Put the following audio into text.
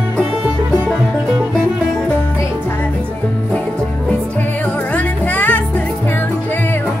They tied a tin can to his tail, running past the county jail.